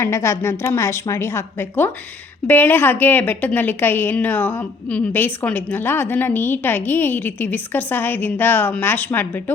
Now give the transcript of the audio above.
ತಣ್ಣಗಾದ ನಂತರ ಮ್ಯಾಶ್ ಮಾಡಿ ಹಾಕಬೇಕು. ಬೇಳೆ ಹಾಗೆ ಬೆಟ್ಟದ ನಲ್ಲಿಕಾಯಿ ಏನು ಬೇಯಿಸ್ಕೊಂಡಿದ್ನಲ್ಲ, ಅದನ್ನು ನೀಟಾಗಿ ಈ ರೀತಿ ವಿಸ್ಕರ್ ಸಹಾಯದಿಂದ ಮ್ಯಾಶ್ ಮಾಡಿಬಿಟ್ಟು.